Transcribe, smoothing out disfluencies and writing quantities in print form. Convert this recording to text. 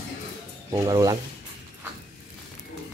Bongkar ulang.